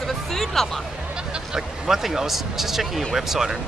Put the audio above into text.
Of a food lover. Like one thing, I was just checking your website and